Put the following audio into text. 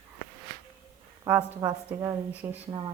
Fast ఫాస్ట్గా తీసేసినాం.